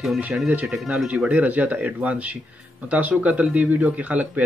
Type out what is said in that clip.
یو نشاني ده چې ټکنالوژي به ډېره زیاته advance شي. نو تاسو کتل دی ویډیو کې خلک.